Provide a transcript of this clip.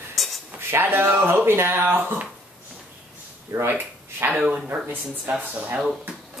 Shadow, help me now! You're like, shadow and darkness and stuff, so help.